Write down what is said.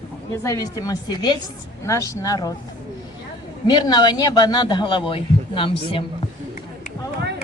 Независимости весь наш народ. Мирного неба над головой нам всем.